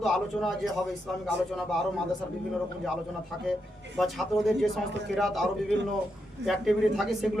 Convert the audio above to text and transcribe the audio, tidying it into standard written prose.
আলোচনা যে হবে, ইসলামিক আলোচনা বা আরও মাদ্রাসার বিভিন্ন রকম যে আলোচনা থাকে বা ছাত্রদের যে সমস্ত কেরাত আরও বিভিন্ন অ্যাক্টিভিটি থাকে, সেগুলো।